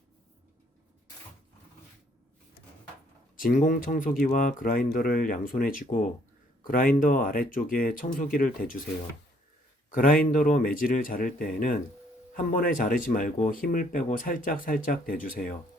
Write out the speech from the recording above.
진공청소기와 그라인더를 양손에 쥐고 그라인더 아래쪽에 청소기를 대주세요. 그라인더로 매질을 자를 때에는 한 번에 자르지 말고 힘을 빼고 살짝살짝 대주세요.